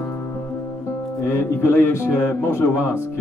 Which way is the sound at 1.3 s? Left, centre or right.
Left.